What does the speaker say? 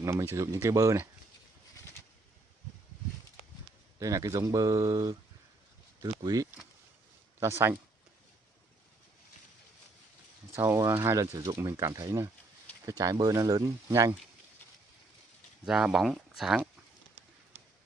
Là mình sử dụng những cây bơ này. Đây là cái giống bơ tứ quý da xanh. Sau hai lần sử dụng mình cảm thấy là cái trái bơ nó lớn nhanh, da bóng sáng.